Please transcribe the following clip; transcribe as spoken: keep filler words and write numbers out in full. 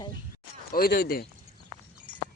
ওই দে, ওই দে।